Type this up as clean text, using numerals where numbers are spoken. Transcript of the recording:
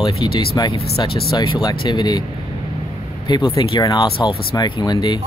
If you do smoking for such a social activity, people think you're an asshole for smoking, Lyndee.